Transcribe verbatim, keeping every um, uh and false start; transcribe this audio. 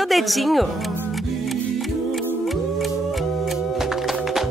Dedinho.